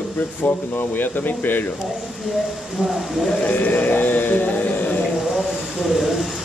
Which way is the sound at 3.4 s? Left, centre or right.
Left.